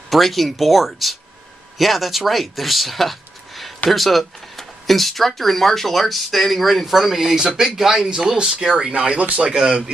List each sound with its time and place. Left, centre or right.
0.1 s speech: centre
8.9 s speech: right